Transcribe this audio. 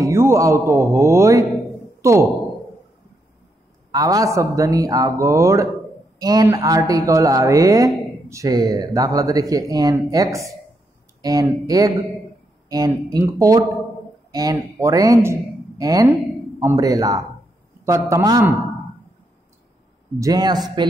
You આવતો હોય તો આવા શબ્દની આગળ એન આર્ટિકલ આવે છે. દાખલા તરીકે an axe, an egg, an inkpot, an orange, an umbrella. તો આ તમામ જે અહીંયા સ્પેલિંગ.